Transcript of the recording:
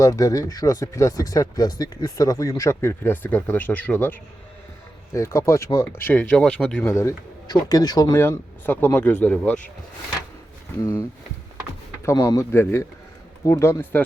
Deri. Şurası plastik, sert plastik. Üst tarafı yumuşak bir plastik arkadaşlar şuralar. Kapı açma, cam açma düğmeleri. Çok geniş olmayan saklama gözleri var. Tamamı deri. Buradan isterseniz